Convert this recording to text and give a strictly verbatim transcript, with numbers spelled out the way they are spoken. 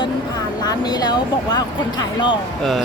ผ่านร้านนี้แล้วบอกว่าคนขายหล่อ เออ